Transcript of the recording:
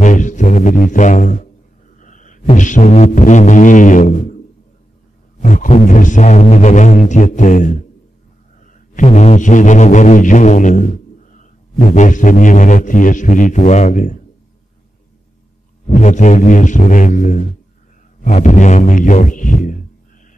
Questa è la verità e sono il primo io a confessarmi davanti a te che non chiedo la guarigione di queste mie malattie spirituali. Fratelli e sorelle, apriamo gli occhi.